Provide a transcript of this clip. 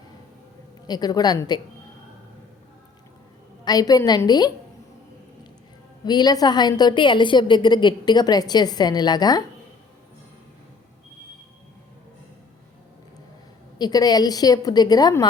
ఇక్కడ కూడా అంతే. అయిపోయిందండి. వీల సహాయంతో ఎల్ షేప్ దగ్గర గట్టిగా ప్రెస్ చేస్తాను ఇలాగా. ఇక్కడ ఎల్ షేప్ దగ్గర.